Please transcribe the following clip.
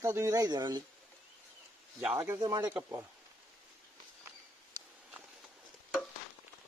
ಅದು ಇರ ಇದರಲ್ಲಿ ಜಾಗ್ರತೆ ಮಾಡಕಪ್ಪ.